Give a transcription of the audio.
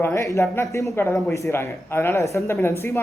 இல்லாட்டினா திமுக தான் போய் செய்கிறாங்க. அதனால் செந்தமிழன் சீமான்.